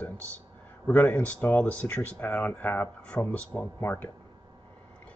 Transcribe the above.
We're going to install the Citrix add-on app from the Splunk market.